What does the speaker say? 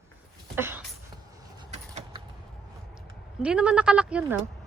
Hindi naman naka-lock yun, no?